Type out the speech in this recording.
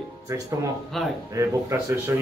ぜひとも、はい、僕たちと一緒に。